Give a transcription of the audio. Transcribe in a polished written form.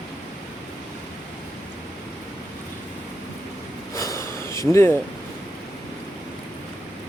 Şimdi.